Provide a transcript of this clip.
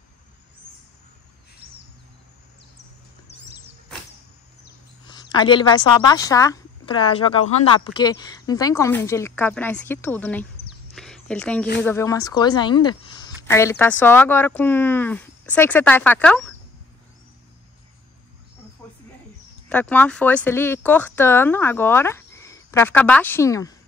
Ali ele vai só abaixar pra jogar o Roundup, porque não tem como, gente, ele capinar isso aqui tudo, né? Ele tem que resolver umas coisas ainda. Aí ele tá só agora com... Sei que você tá, é facão? Tá com uma foice ali, cortando agora, pra ficar baixinho.